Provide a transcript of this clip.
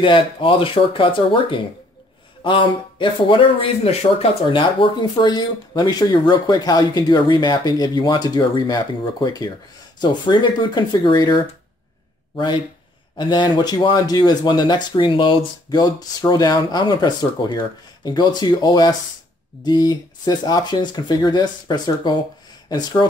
That all the shortcuts are working. If for whatever reason the shortcuts are not working for you, let me show you real quick how you can do a remapping if you want to do a remapping real quick here. So Free McBoot Configurator, right? And then what you want to do is when the next screen loads, go scroll down. I'm going to press circle here and go to OSD sys options, configure this, press circle, and scroll.